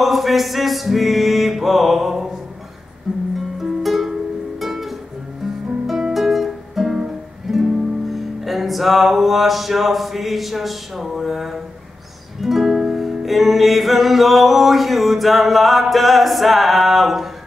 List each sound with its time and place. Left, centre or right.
0.0 s music: centre
3.3 s music: centre
6.1 s music: centre